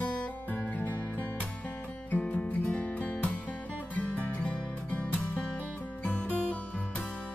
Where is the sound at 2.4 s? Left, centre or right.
Left.